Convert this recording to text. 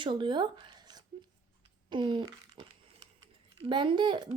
Oluyor. Ben de.